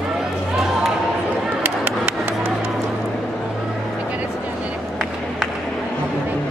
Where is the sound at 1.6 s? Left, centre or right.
Right.